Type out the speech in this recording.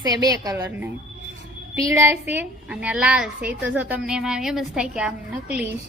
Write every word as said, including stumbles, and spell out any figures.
છે બે કલરના, પીળા છે અને લાલ છે. એ તો જો તમને એમાં એમ જ થાય કે આમ નકલી છે.